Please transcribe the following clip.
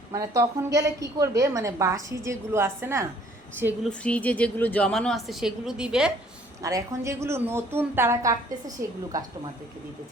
মানে তখন গেলে কি করবে, মানে বাসি যেগুলো আছে না সেগুলো ফ্রিজে যেগুলো জমানো আছে সেগুলো দিবে, আর এখন যেগুলো নতুন তারা কাটতেছে সেগুলো কাস্টমারদেরকে দিতেছে।